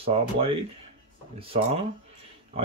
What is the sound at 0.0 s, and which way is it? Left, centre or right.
Speech, right.